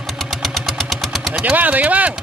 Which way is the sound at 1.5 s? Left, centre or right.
Right.